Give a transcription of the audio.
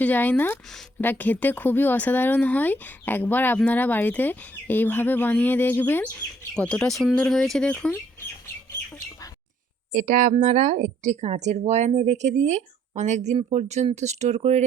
যায় না। এটা খেতে খুবই অসাধারণ হয়। একবার আপনারা বাড়িতে এইভাবে বানিয়ে দেখবেন কতটা সুন্দর হয়েছে দেখুন। এটা আপনারা একটি কাঁচের বয়ামে রেখে দিয়ে অনেক দিন পর্যন্ত স্টোর করে।